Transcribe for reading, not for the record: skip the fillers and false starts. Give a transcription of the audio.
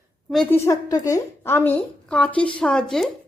মেথি শাকটাকে আমি কাঁচির সাহায্যে